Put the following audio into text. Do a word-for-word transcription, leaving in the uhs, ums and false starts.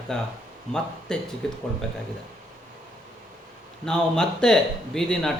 ಮತ್ತೆ ಚಿಗಿತ್ಕೊಳ್ಬೇಕಾಗಿದೆ. ನಾವು ಮತ್ತೆ ಬೀದಿ ನಾಟಕ.